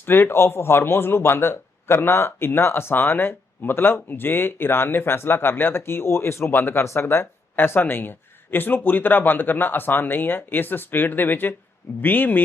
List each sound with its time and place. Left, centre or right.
0.0 s speech: left